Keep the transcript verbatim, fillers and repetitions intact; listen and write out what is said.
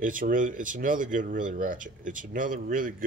It's a really, it's another good really ratchet. It's another really good.